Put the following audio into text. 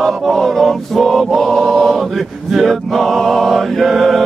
Прапором свободи з'єднає.